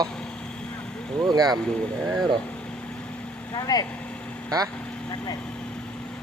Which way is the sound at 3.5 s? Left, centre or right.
Left.